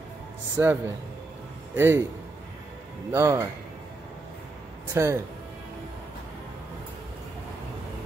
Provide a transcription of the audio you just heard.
7, 8, 9, 10.